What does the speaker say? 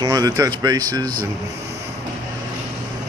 Wanted to touch bases and